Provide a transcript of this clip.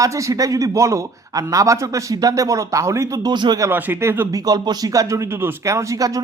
আছে সেটাই যদি বলো আর নাবাচকটা সিদ্ধান্তে বলো, তাহলেই তো দোষ হয়ে গেল। আর সেটাই হতো বিকল্প স্বীকারজনিত দোষ। কেন স্বীকারজনিত?